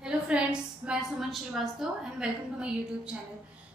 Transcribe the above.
Hello friends, मैं Suman Srivastava and welcome to my YouTube channel.